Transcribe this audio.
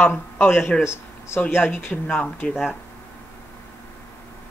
Oh yeah, here it is. So yeah, you can do that.